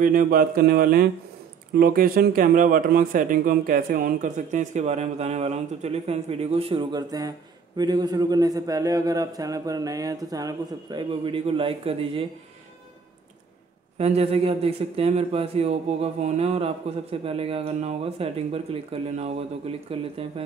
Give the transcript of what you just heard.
Video में बात करने वाले हैं location camera watermark setting को हम कैसे ऑन कर सकते हैं, इसके बारे में बताने वाला हूं। तो चलिए फ्रेंड्स, वीडियो को शुरू करते हैं। वीडियो को शुरू करने से पहले अगर आप चैनल पर नए हैं तो चैनल को सब्सक्राइब और वीडियो को लाइक कर दीजिए। फ्रेंड्स, जैसे कि आप देख सकते हैं मेरे पास ये ओप्पो का फ़ोन है और आपको सबसे पहले क्या करना होगा, सेटिंग पर क्लिक कर लेना होगा। तो क्लिक कर लेते हैं।